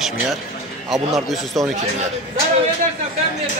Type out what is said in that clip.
Milyar. Ha bunlar da üst üste 12 milyar.